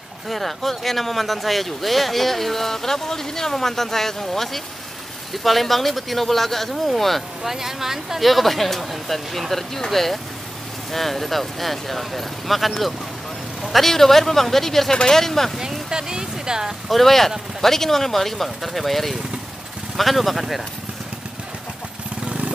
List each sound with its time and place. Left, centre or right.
0.3 s speech: centre
7.4 s speech: centre
15.6 s speech: centre
16.9 s speech: centre